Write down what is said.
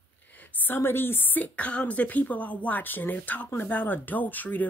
Some of these sitcoms that people are watching, they're talking about adultery. They're